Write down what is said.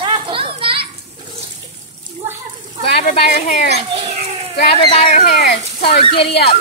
Grab her by her hair. Grab her by her hair. Tell her giddy up.